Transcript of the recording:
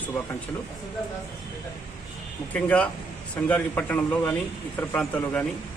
శుభాకాంక్షలు. ముఖ్యంగా సంగారెడ్డి పట్టణంలో కానీ ఇతర ప్రాంతాల్లో కానీ.